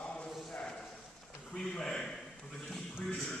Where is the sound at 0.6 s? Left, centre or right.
Centre.